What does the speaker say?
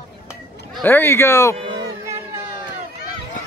There you go.